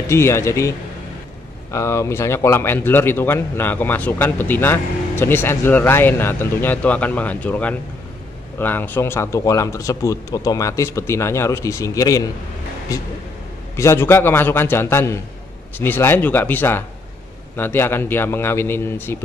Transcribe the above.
Ya, jadi misalnya kolam endler itu kan, nah kemasukan betina jenis endler lain, nah tentunya itu akan menghancurkan langsung satu kolam tersebut, otomatis betinanya harus disingkirin. Bisa juga kemasukan jantan jenis lain juga bisa, nanti akan dia mengawinin si